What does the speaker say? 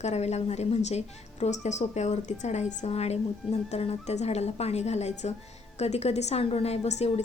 करावे लागणार आहे. म्हणजे रोज त्या सोप्यावरती चढायचं आणि मग नंतर ना त्या झाडाला पाणी घालायचं. कधी कधी सांडू नाही बस एवढी.